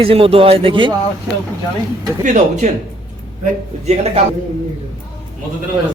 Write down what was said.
KG মধু হয় দেখি। দাও, বুঝছেন, যেখানে।